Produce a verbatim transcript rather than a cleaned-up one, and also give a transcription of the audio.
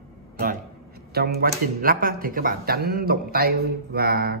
Rồi trong quá trình lắp á, thì các bạn tránh đụng tay và.